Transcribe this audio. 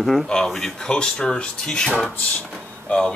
We do coasters, T-shirts. We